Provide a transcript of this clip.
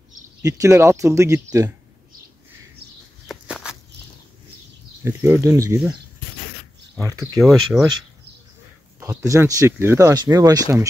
Bitkiler atıldı gitti. Evet, gördüğünüz gibi artık yavaş yavaş patlıcan çiçekleri de açmaya başlamış.